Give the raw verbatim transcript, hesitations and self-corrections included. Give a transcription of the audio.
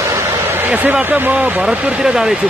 यसैबाट म भरतपुरतिर जाँदैछु।